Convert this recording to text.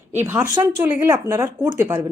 এই ভার্সান চলে গেলে আপনারা আর করতে পারবেন।